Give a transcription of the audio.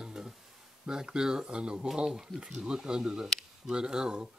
And back there on the wall, if you look under that red arrow,